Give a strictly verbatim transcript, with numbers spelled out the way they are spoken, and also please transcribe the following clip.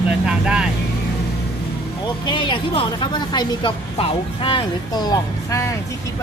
เดินทางได้ โอเค อย่างที่บอกนะครับว่าถ้าใครมีกระเป๋าข้างหรือกล่องข้างที่คิดว่า